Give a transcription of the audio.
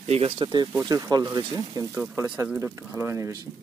এই গাছটাতে প্রচুর ফল ধরেছে, কিন্তু ফলের সাইজগুলো একটু ভালো হয়নি বেশি।